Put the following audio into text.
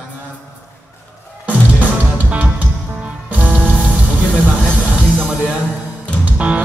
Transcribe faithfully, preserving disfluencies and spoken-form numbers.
Tangan. Gede banget. Mungkin metalhead asing sama dia.